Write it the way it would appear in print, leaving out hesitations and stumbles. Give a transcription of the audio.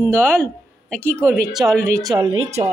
দল তা কী করবে? চল রে চল রে চল।